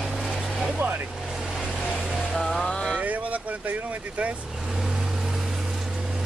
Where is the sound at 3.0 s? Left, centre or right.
Right.